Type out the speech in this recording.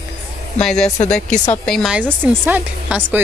Mas essa daqui só tem mais assim, sabe? As coisas.